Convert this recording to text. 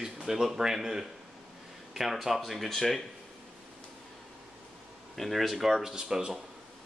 They look brand new. Countertop is in good shape. And there is a garbage disposal.